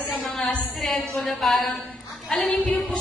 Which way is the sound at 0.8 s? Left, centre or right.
Centre.